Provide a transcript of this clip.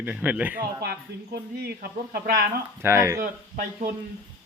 ไม่เลย ก็ฝากถึงคนที่ขับรถขับราเนาะ ใช่ ถ้าเกิดไปชน